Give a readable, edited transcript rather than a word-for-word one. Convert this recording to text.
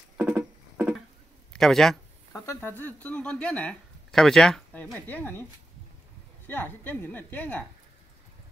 开不加？它这自动断电呢。开不加？哎，没电啊你，是啊，是电瓶没电啊。